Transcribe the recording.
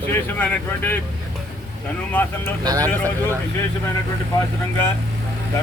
విశేషమైనటువంటి ధనుర్మాసంలో తొమ్మిదో రోజు విశేషమైనటువంటి పాసురంగా.